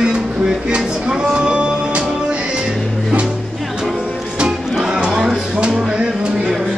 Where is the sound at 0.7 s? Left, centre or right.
Right.